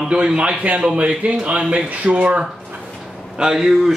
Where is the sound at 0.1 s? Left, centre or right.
Right.